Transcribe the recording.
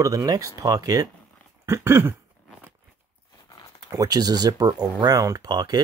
Go to the next pocket, which is a zipper around pocket.